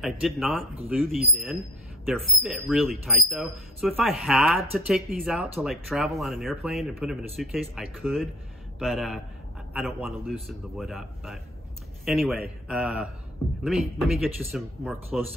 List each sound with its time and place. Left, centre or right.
0.0 s speech: centre